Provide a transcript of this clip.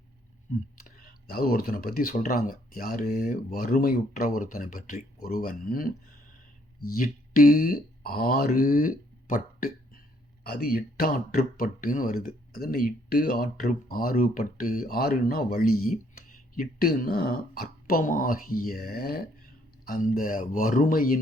அதாவது ஒருத்தனை பற்றி சொல்கிறாங்க. யார்? வறுமையுற்ற ஒருத்தனை பற்றி. ஒருவன் இட்டு ஆறு பட்டு, அது இட்டாற்றுப்பட்டுன்னு வருது. அது என்ன இட்டு ஆற்று ஆறு பட்டு? ஆறுன்னா வழி, இட்டுன்னா அற்பமாகிய அந்த வறுமையின்.